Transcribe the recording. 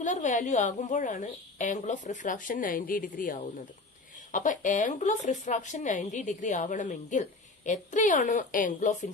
Value ആകുമ്പോഴാണ് angle of refraction 90 degree ആവുന്നത്. അപ്പൊ angle of refraction 90 degree ആവണമെങ്കിൽ എത്രയാണോ ആംഗിൾ ഓഫ്